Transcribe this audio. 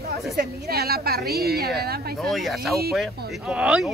Si se mira. Y a la parrilla, ¿verdad, paisano? No, y asado pues. Y como